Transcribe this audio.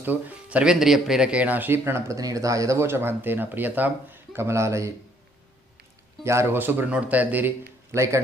ಸರ್ವೇಂದ್ರಿಯ ಪ್ರೇರಕೇಣ ಶ್ರೀಪ್ರಾಣ ಪ್ರತಿನಿಧಿತ ಯದವೋಚ ಮಹಂತೇನ ಪ್ರಿಯತಾಂ ಕಮಲಾಲಯಿ. ಯಾರು ಹೊಸಬ್ರು ನೋಡ್ತಾ ಇದ್ದೀರಿ, ಲೈಕ್.